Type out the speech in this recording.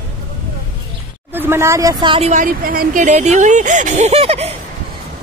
मना रही है, साड़ी वाड़ी पहन के रेडी हुई।